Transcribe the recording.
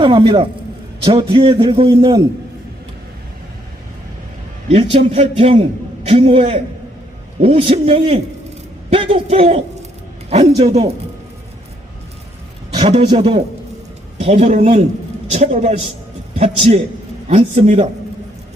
합니다. 저 뒤에 들고 있는 1.8평 규모의 50명이 빼곡빼곡 앉아도 가둬져도 법으로는 처벌받지 않습니다.